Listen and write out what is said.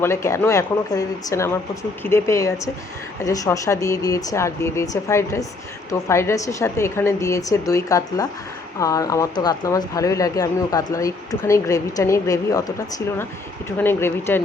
বলে কেন এখনও খেতে দিচ্ছে না, আমার প্রচুর খিদে পেয়ে গেছে। আর যে শসা দিয়ে দিয়েছে আর দিয়ে দিয়েছে ফ্রাইড রাইস। তো ফ্রাইড রাইসের সাথে এখানে দিয়েছে দই কাতলা। আর আমার তো কাতলা মাছ ভালোই লাগে, আমিও কাতলা একটুখানি গ্রেভিটা নিয়ে, গ্রেভি অতটা ছিল না, একটুখানি গ্রেভিটা।